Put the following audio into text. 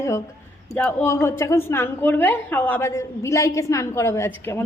হোক, যা ও হচ্ছে এখন স্নান করবে, আর আবার বিলাইকে স্নান করাবে আজকে। আমার।